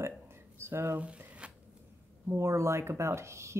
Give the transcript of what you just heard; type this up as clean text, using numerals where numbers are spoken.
So more like about here.